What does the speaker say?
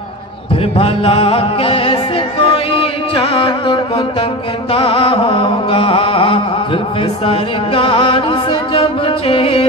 फिर भला कैसे कोई चांद को तकता होगा, जुल्फ़ सरकार से जब चेहरा।